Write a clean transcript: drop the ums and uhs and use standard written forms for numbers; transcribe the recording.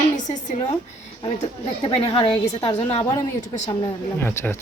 নিচে ছিল, আমি তো দেখতে পাইনি, হারিয়ে গেছে, তার জন্য আবার আমি ইউটিউবের সামনে আনলাম। আচ্ছা।